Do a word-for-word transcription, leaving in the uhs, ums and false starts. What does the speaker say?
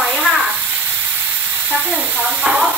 อยค่ะ สักหนึ่งช้อนโต๊ะ